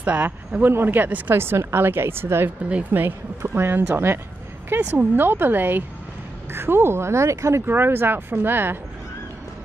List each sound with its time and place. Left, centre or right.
0.0 s speech: right
1.3 s speech: right
7.6 s speech: right